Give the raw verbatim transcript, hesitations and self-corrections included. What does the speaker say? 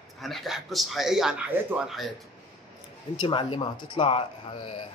هنحكي قصة حقيقية عن حياتي وعن حياته. انت معلمه هتطلع.